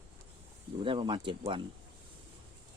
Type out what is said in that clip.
อยู่ได้ประมาณ7 วัน